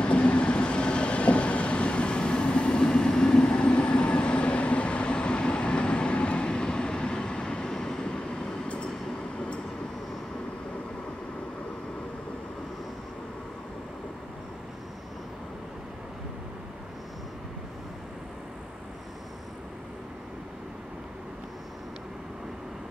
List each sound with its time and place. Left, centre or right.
0.0 s vehicle: left